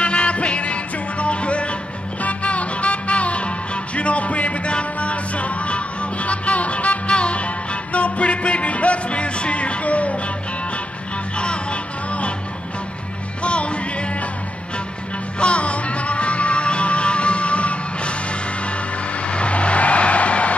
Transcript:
Pain ain't doing no good. You know, baby, that a lot of song. No, pretty baby, it hurts me to see you go. Oh, no. Oh, yeah. Oh, no.